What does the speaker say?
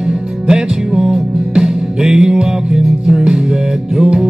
That you won't be walking through that door.